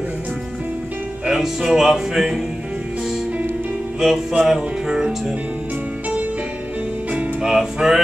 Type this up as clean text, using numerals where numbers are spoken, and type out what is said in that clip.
And so I face the final curtain, my friend.